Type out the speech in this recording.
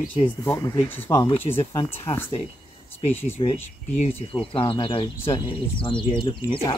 Which is the bottom of Leitches Farm, which is a fantastic species-rich, beautiful flower meadow, certainly at this time of year, looking its